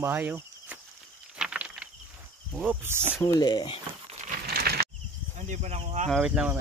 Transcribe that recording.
Bahay oh. Oops, huli. Hindi pa nakuha? Ah, wait lang.